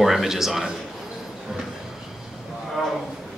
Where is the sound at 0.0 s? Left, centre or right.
Centre.